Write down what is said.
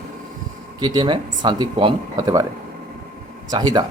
কেটিএমে শান্তি কম হতে পারে। চাহিদা।